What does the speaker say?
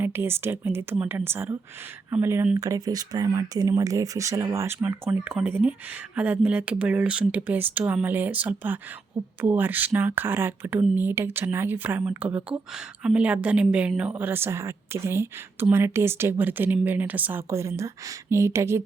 ಟೇಸ್ಟಿಯಾಗಿ ಬಂದಿತ್ತು ಮಟನ್ ಸಾರು. ಆಮೇಲೆ ಇನ್ನೊಂದು ಕಡೆ ಫಿಶ್ ಫ್ರೈ ಮಾಡ್ತಿದ್ದೀನಿ. ಮೊದಲೇ ಫಿಶ್ ಎಲ್ಲ ವಾಶ್ ಮಾಡ್ಕೊಂಡು ಇಟ್ಕೊಂಡಿದ್ದೀನಿ. ಅದಾದಮೇಲೆ ಅದಕ್ಕೆ ಬೆಳ್ಳುಳ್ಳಿ ಶುಂಠಿ ಪೇಸ್ಟು, ಆಮೇಲೆ ಸ್ವಲ್ಪ ಉಪ್ಪು, ಅರಿಶಿನ, ಖಾರ ಹಾಕ್ಬಿಟ್ಟು ನೀಟಾಗಿ ಚೆನ್ನಾಗಿ ಫ್ರೈ ಮಾಡ್ಕೋಬೇಕು. ಆಮೇಲೆ ಅರ್ಧ ನಿಂಬೆಹಣ್ಣು ರಸ ಹಾಕಿದ್ದೀನಿ. ತುಂಬಾ ಟೇಸ್ಟಿಯಾಗಿ ಬರುತ್ತೆ ನಿಂಬೆಹಣ್ಣಿನ ರಸ ಹಾಕೋದ್ರಿಂದ. ನೀಟಾಗಿ.